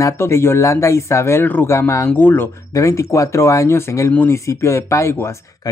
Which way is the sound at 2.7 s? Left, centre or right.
Left.